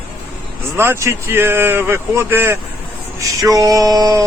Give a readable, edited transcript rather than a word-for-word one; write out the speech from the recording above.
Значить, виходить, що.